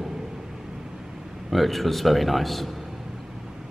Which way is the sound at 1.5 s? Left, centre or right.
Centre.